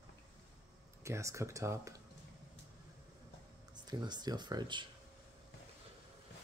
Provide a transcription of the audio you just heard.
Gas cooktop, stainless steel fridge.